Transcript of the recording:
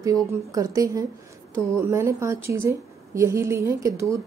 उपयोग करते हैं। तो मैंने 5 चीज़ें यही ली हैं कि दूध।